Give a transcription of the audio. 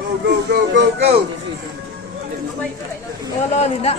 Go, go, go, go, go.